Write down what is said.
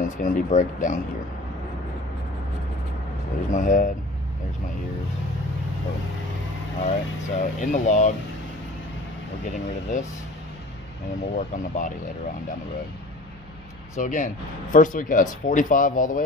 It's going to be break down here. So there's my head, there's my ears. Boom. All right, so in the log, we're getting rid of this, and then we'll work on the body later on down the road. So again, first three cuts, 45 all the way.